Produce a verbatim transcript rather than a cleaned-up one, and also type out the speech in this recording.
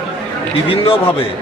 বিভিন্নভাবে।